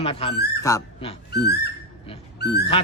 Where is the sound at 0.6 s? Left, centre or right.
Centre.